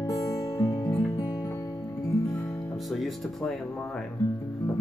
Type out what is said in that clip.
I'm so used to playing mine.